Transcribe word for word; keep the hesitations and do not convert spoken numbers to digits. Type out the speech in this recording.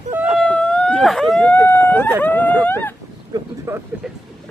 You okay? You okay? Okay, don't drop it. Don't drop it.